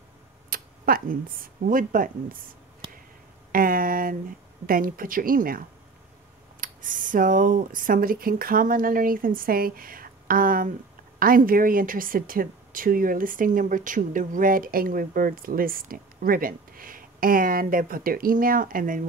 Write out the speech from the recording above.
Buttons, wood buttons. And then you put your email. So somebody can comment underneath and say, I'm very interested to your listing number 2, the red Angry Birds listing ribbon. And they put their email, and then